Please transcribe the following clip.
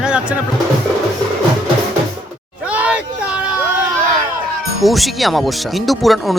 যাচ্ছে না। কৌশিকী অমাবস্যা হিন্দু পুরাণ।